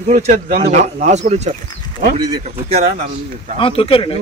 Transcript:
కూడా వచ్చేది. నాసు కూడా వచ్చారు. ఇప్పుడు ఇది ఇక్కడ తొక్కారా? తొక్కారండి.